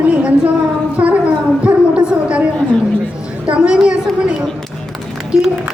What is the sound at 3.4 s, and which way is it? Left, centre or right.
Speech, centre.